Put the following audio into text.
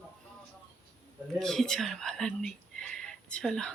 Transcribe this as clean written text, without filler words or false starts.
কিছু আর বলার নেই, চলো।